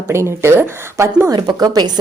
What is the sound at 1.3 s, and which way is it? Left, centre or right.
Speech, right.